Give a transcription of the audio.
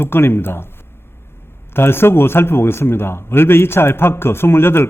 2건입니다. 달서구 살펴보겠습니다. 을배 2차 아이파크 28